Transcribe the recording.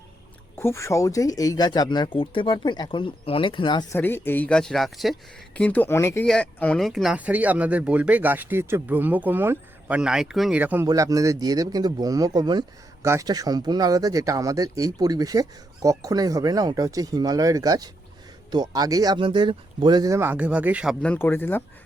খুব সহজেই এই গাছ আপনারা করতে পারবেন। এখন অনেক নার্সারি এই গাছ রাখছে, কিন্তু অনেক নার্সারি আপনাদের বলবে গাছটি হচ্ছে ব্রহ্মকমল বা নাইট কুইন এরকম বলে আপনাদের দিয়ে দেবে, কিন্তু ব্রহ্মকমল গাছটা সম্পূর্ণ আলাদা, যেটা আমাদের এই পরিবেশে কখনোই হবে না। ওটা হচ্ছে হিমালয়ের গাছ। তো আগেই আপনাদের বলে দিলাম, আগে ভাগেই সাবধান করে দিলাম।